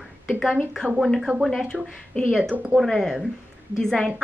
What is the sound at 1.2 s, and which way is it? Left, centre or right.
Speech, centre.